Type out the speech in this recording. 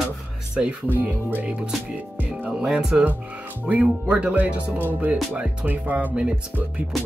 Safely, and we were able to get in Atlanta. We were delayed just a little bit, like 25 minutes, but people